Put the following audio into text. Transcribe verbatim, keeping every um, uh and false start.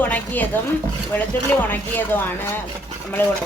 ഉണക്കിയതും വെളുത്തുള്ളി ഉണക്കിയതുമാണ് നമ്മൾ.